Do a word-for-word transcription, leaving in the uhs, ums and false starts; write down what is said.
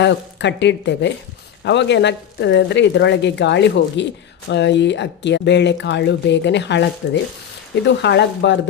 ಕಟ್ಟಿಡ್ತೇವೆ. ಆವಾಗ ಏನಾಗ್ತದೆ ಅಂದರೆ, ಇದರೊಳಗೆ ಗಾಳಿ ಹೋಗಿ ಈ ಅಕ್ಕಿಯ ಬೇಳೆಕಾಳು ಬೇಗನೆ ಹಾಳಾಗ್ತದೆ. ಇದು ಹಾಳಾಗಬಾರ್ದು.